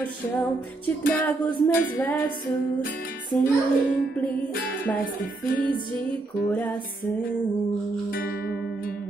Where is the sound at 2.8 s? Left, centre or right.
Left.